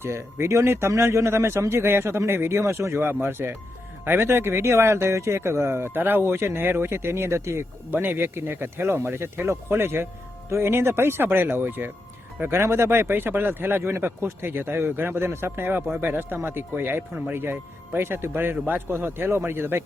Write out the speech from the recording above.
છે. વિડીયોની થંબનેલ જોઈને તમે સમજી ગયા છો તમને વિડીયોમાં શું જોવા મળશે. હવે તો એક વિડીયો વાયરલ થયો છે. એક તળાવ હોય છે, નહેર હોય છે, તેની અંદરથી બંને વ્યક્તિને એક થેલો મળે છે. થેલો ખોલે છે તો એની અંદર પૈસા ભરેલા હોય છે. હવે ઘણા બધા ભાઈ પૈસા ભરેલા થેલા જોઈને ભાઈ ખુશ થઈ જતા હોય. ઘણા બધાના સપના એવા પણ હોય, ભાઈ રસ્તામાંથી કોઈ આઈફોન મળી જાય, પૈસાથી ભરેલું બાચકો અથવા થેલો મળી જાય તો ભાઈ.